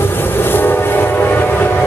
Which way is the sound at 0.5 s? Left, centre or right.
Left.